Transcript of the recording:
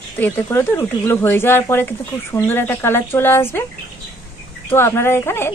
তো এতে করে তো রুটিগুলো হয়ে যাওয়ার পরে কিন্তু খুব সুন্দর একটা কালার চলে আসবে। তো আপনারা এখানে